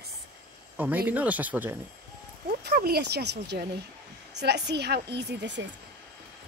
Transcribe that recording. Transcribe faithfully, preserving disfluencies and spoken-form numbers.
Or maybe, maybe not a stressful journey. Well, probably a stressful journey. So let's see how easy this is.